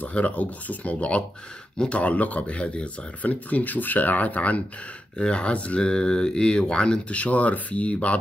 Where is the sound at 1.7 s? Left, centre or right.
Left.